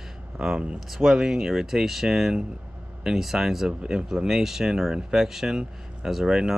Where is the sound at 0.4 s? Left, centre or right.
Centre.